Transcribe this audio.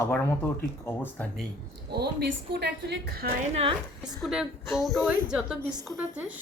খাবার মতো ঠিক অবস্থা নেই। ও বিস্কুট অ্যাকচুয়ালি খায় না। বিস্কুটের কৌটোয় যত বিস্কুট আছে।